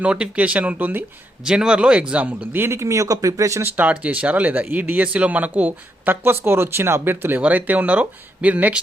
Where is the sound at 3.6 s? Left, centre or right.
Right.